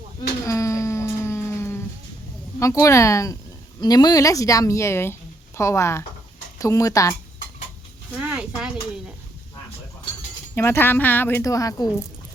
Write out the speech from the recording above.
ของกูน่ะ ในมือและสีดำเหี้ยเอ้ย เพราะว่าถุงมือตัด ง่าย ซ้ายก็อยู่นี่แหละ อย่ามาถามหา บ่เห็นโทรหากู